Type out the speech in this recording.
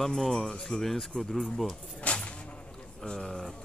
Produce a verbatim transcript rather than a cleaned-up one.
Slovensko družbo.